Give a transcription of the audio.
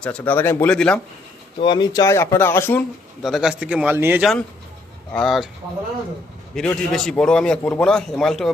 আচ্ছা, দাদাকে আমি বলে দিলাম। তো আমি চাই আপনারা আসুন, দাদার কাছ থেকে মাল নিয়ে যান। আর ভিডিওটি বেশি বড় আমি আর করবো না। এই মালটা।